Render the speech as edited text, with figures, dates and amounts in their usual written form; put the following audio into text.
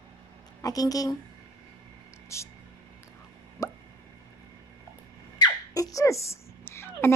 Aking king. It's just.